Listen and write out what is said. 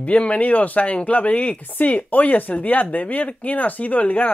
Bienvenidos a Enclave Geek. Sí, hoy es el día de ver quién ha sido el ganador.